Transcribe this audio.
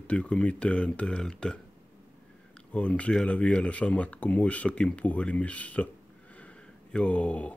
Löytyykö mitään täältä? On siellä vielä samat kuin muissakin puhelimissa. Joo.